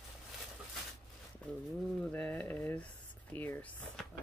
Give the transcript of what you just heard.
Ooh, that is fierce.